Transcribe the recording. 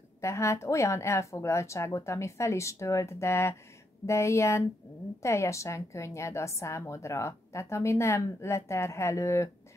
Tehát olyan elfoglaltságot, ami fel is tölt, de ilyen teljesen könnyed a számodra. Tehát ami nem leterhelő,